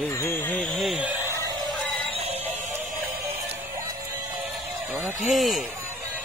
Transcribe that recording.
เฮ้เฮ้เฮ้ จระเข้